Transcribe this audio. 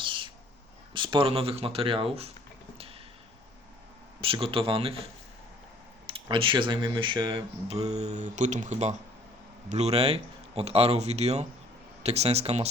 Sporo nowych materiałów przygotowanych. A dzisiaj zajmiemy się płytą chyba Blu-ray od Arrow Video, Teksańska.